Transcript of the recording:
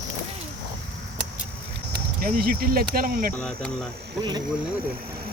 त्या दिवशी टिल्ल्यात त्याला म्हणलं. त्यांना बोल नाही होते.